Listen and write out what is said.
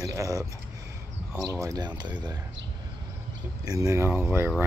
And up all the way down through there. And then all the way around.